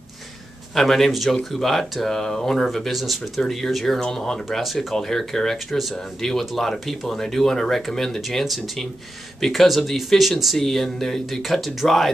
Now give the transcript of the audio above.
Hi, my name is Joe Kubat, owner of a business for 30 years here in Omaha, Nebraska called Hair Care Extras. I deal with a lot of people, and I do want to recommend the Jansen team because of the efficiency and the cut to dry.